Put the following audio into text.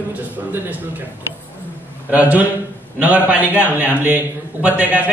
Kilometers from the national capital. र जुन नगरपालिका हामीले उपत्यकाकै।